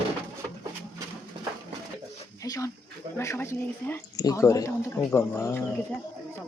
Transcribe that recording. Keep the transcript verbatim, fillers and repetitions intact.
এই শোন, ওরা সবাই চলে গেছে, হ্যাঁ? কি করে? ও বাবা। গেছে।